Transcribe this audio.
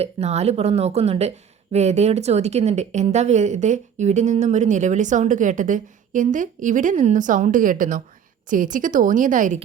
നാലു പുറം നോക്കുന്നുണ്ട്. വേദയോട് ചോദിക്കുന്നുണ്ട്, എന്താ വേദേ ഇവിടെ നിന്നും ഒരു നിലവിളി സൗണ്ട് കേട്ടത്? എന്ത്, ഇവിടെ നിന്നും സൗണ്ട് കേട്ടെന്നോ? ചേച്ചിക്ക് തോന്നിയതായിരിക്കും.